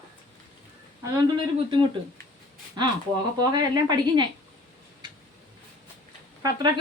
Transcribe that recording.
അതുകൊണ്ടുള്ളൊരു ബുദ്ധിമുട്ട്. ആ പോകെ പോകെ എല്ലാം പഠിക്കും ഞാൻ. അത്രയ്ക്ക്.